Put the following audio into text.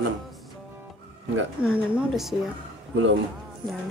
Enggak. Nah, memang udah siap. Belum. Ya.